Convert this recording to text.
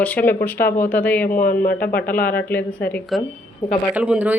వర్షం ఎప్పుడు స్టాప్ అవుతుందో ఏమో అనమాట. బట్టలు ఆరట్లేదు సరిగ్గా. ఇంకా బట్టలు ముందు రోజు.